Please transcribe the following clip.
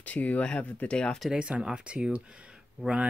I have the day off today, so I'm off to run.